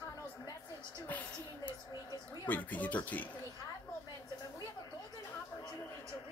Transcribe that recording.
Message to his team this week is we Rated PG-13. We have momentum and we have a golden opportunity to.